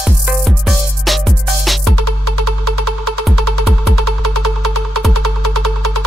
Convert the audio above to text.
(no speech)